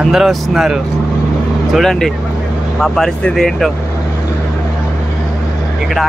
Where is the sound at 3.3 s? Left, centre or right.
Centre.